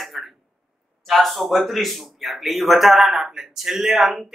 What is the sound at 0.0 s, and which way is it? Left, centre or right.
Throat clearing, centre.